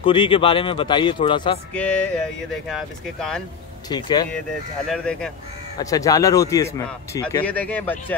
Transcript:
कुरी के बारे में बताइए थोड़ा सा। इसके ये देखें आप, इसके कान, ठीक है, ये झालर देखें। अच्छा, झालर होती है इसमें। हाँ। ठीक है। ये देखें बच्चा।